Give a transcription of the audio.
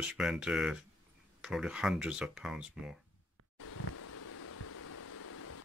Spend probably hundreds of pounds more.